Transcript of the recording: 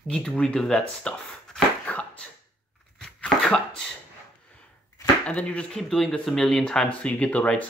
Get rid of that stuff. Cut. Cut. And then you just keep doing this a million times till you get the right